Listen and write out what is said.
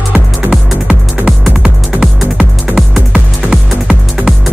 (no speech)